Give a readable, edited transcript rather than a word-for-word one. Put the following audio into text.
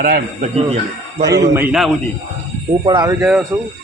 ભજી અમે 3 મહિના સુધી. હું પણ આવી ગયો છું.